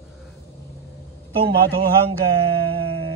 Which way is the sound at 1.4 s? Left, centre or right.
Right.